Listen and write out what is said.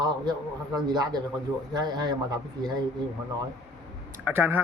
ท่านวีระเนี่ยเป็นคนช่วยให้มาทำพิธีให้หลวงพ่อน้อย อาจารย์ฮะ